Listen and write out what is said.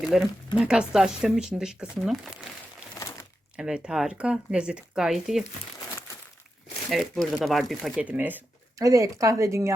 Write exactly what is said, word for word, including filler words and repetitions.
Makasla açtığım için dış kısmını. Evet, harika. Lezzeti gayet iyi. Evet, burada da var bir paketimiz. Evet, kahve dünya.